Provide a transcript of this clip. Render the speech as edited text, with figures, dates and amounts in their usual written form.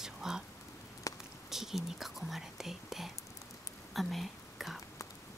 所は木々に囲まれていて、雨が。